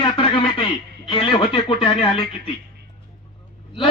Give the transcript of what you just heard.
यात्रा कमिटी गेले होते कुठे आणि आले किती?